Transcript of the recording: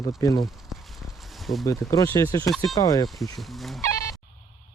Треба піну робити. Коротше, якщо щось цікаве, я включу. Да.